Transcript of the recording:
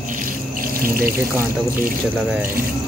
देखिए कहाँ तक दूर चला गया है।